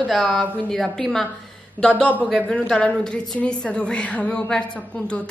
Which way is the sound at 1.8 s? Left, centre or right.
Left.